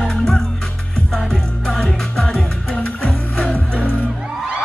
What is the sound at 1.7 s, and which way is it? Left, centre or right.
Music, centre.